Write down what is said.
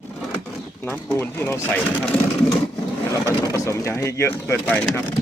น้ำปูนที่เราใส่นะครับ เราผสมจะให้เยอะเกินไปนะครับ